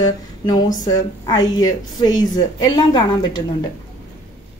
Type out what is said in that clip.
Nose, I, face എല്ലാം കാണാൻ പറ്റുന്നുണ്ട്.